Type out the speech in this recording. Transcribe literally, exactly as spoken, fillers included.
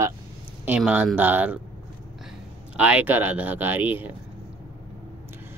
ईमानदार आयकर अधिकारी है।